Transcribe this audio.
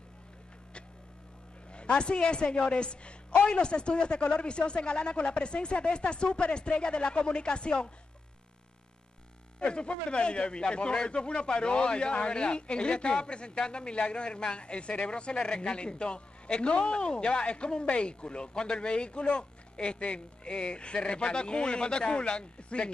Así es, señores. Hoy los estudios de Color Visión se engalana con la presencia de esta superestrella de la comunicación. Eso fue verdad, David. Esto fue una parodia. No, eso fue verdad. Ella estaba presentando a Milagros Germán, el cerebro se le recalentó. Es como un vehículo. Cuando el vehículo se recalienta. Le falta coolant. Sí.